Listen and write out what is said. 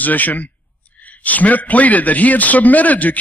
Smith pleaded that he had submitted to